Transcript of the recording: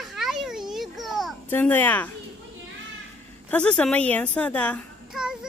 还有一个。真的呀？它是什么颜色的？它是。